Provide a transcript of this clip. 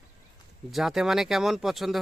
যাতে মানে কেমন পছন্দ।